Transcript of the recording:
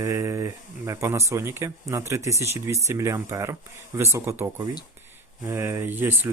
Panasonic на 3200 мА, високотокові. Є.